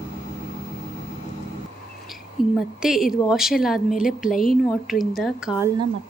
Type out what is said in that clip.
ಈಗ ಮತ್ತೆ ಇದು ವಾಶೆಲ್ಲ ಆದಮೇಲೆ ಪ್ಲೈನ್ ವಾಟ್ರಿಂದ ಕಾಲನ್ನ ಮತ್ತೆ.